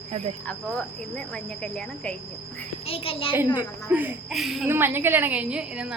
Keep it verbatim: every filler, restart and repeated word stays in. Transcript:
അതെ. അപ്പോൾ ഇന്ന് മഞ്ഞ കല്യാണം കഴിഞ്ഞു. ഇന്ന് മഞ്ഞ കല്യാണം കഴിഞ്ഞ് ഇനി.